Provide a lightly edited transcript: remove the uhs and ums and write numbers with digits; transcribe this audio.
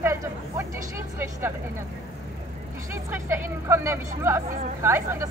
Und die SchiedsrichterInnen. Die SchiedsrichterInnen kommen nämlich nur aus diesem Kreis und das